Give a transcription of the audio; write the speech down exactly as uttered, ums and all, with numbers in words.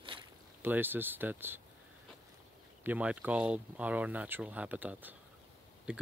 Places that you might call are our natural habitat.